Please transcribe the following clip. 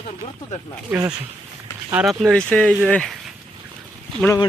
আর আপনার হচ্ছে এই যে মোটামুটি।